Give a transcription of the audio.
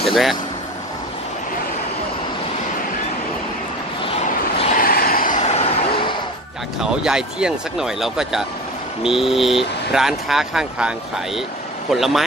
เห็นไหมฮะ จากเขายายเที่ยงสักหน่อยเราก็จะ มีร้านค้าข้างทางขายผลไม้